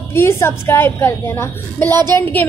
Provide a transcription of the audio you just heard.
Please subscribe कर देना। मैं लेजेंड गेमिंग।